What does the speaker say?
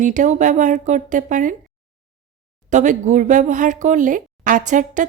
চিনিটাও ব্যবহার করতে পারেন। তবে গুড় ব্যবহার করলে আচারটা